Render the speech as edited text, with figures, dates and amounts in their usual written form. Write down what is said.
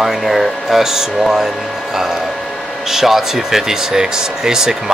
Miner S1 SHA-256 ASICMiner.